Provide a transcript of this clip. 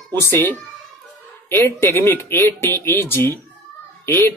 उसे एटेगमिक ATEG।